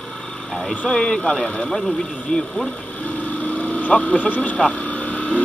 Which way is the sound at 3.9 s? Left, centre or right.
Left.